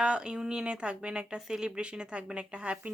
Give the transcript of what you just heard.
ইউনিয়নে থাকবেন, একটা সেলিব্রেশনে থাকবেন, একটা হ্যাপি।